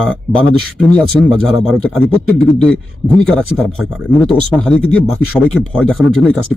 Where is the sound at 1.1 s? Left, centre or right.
Centre.